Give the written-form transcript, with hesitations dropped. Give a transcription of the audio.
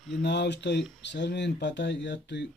یہِ ناو چھُ تۄہہِ سارنٕے پتہ، یتھ تُہۍ۔